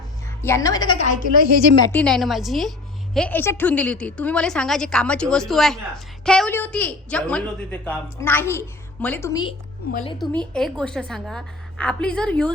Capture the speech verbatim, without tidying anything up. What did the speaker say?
यांना माहिती का काय केलं? हे जे मॅटिन आहे ना माझी, हे याच्यात ठेवून दिली होती. तुम्ही मला सांगा, जे कामाची वस्तू आहे, ठेवली होती ज्या ठेवली नव्हती ते काम. नाही, मला तुम्ही मला तुम्ही एक गोष्ट सांगा, आपली जर यूज.